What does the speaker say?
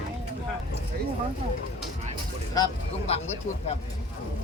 ครับลุงบังเบิดชุดครับ